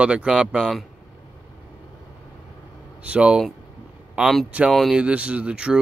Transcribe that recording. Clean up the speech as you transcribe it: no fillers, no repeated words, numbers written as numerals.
Other compound. So I'm telling you this is the truth.